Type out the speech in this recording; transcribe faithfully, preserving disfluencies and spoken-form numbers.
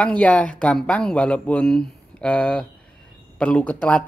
Ya gampang walaupun eh, perlu ketelatenan.